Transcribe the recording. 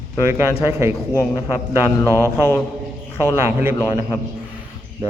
โดยการใช้ไขควงนะครับ ดันล้อเข้ารางให้เรียบร้อยนะครับ เดี๋ยว